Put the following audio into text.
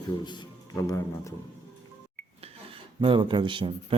Allah'a emanet olun. Merhaba kardeşlerim. Ben